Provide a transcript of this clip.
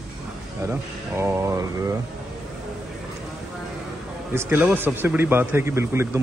है ना। और इसके अलावा सबसे बड़ी बात है कि बिल्कुल एकदम।